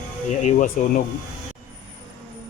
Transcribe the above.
Kaya iwas sunog.